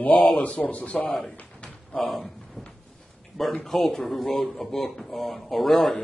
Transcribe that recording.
Lawless sort of society. Merton Coulter, who wrote a book on Auraria,